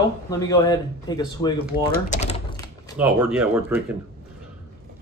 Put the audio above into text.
Let me go ahead and take a swig of water. Oh, we're drinking.